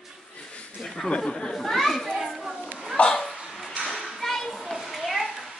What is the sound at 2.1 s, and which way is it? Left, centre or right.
Children playing, centre.